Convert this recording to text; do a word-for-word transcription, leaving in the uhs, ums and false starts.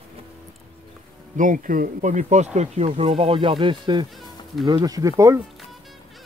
Donc, euh, le premier poste que, que l'on va regarder, c'est le dessus d'épaule.